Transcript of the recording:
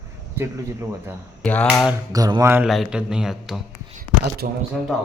જેટલું જેટલું બધા યાર, ઘરમાં લાઇટ જ નહીં આજ તો. આ ચોમાસામાં તો.